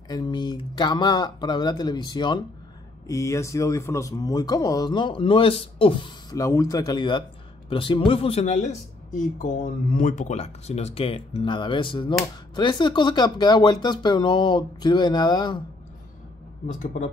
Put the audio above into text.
En mi cama para ver la televisión y han sido audífonos muy cómodos, ¿no? No es, uff, la ultra calidad, pero sí muy funcionales y con muy poco lag, sino es que nada a veces, ¿no? Trae estas cosas que da vueltas, pero no sirve de nada más que para